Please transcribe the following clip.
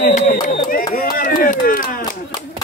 Luar biasa.